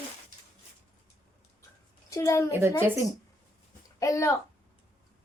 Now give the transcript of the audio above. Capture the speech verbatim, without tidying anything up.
చూడండి. ఇది వచ్చేసి ఎల్లో.